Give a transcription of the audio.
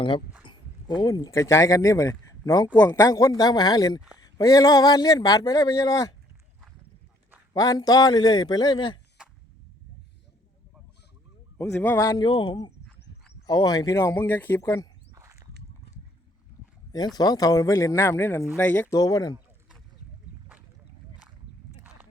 ครับ โอ้ยกระจายกันนี่ไปน้องกวางต่างคนต่างมาหาเหรียญไปยายรอวานเลียนบาทไปเลยไปยายรอ วานต่อเรื่อยๆไปเลยไหม ผมสิมาวานอยู่ผม เอาให้พี่น้องเบิ่งจักคลิปก่อน ยังสองเท่าไปเล่นน้ำนี่นั่นได้ยักตัวบ่นั่น